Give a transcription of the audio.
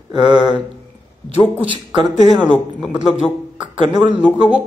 जो कुछ करते हैं ना लोग, मतलब जो करने वाले लोगों का वो।